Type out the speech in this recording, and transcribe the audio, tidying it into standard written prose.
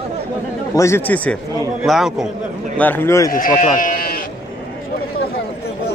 الله يجيب تيسير، الله يعاونكم، الله يرحم الوالدين، تبارك الله.